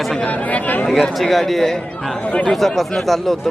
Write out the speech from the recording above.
घरची गाडी आहे, खूप दिवसापासून चाललो होतं.